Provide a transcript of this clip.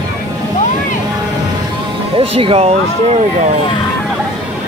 There she goes. There we go.